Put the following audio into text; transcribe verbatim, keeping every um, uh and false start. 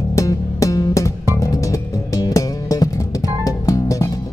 (no speech)